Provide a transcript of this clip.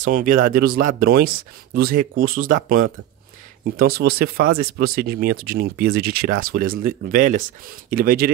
São verdadeiros ladrões dos recursos da planta. Então, se você faz esse procedimento de limpeza e de tirar as folhas velhas, ele vai